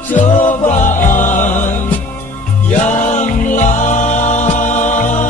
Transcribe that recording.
Cobaan yang lain.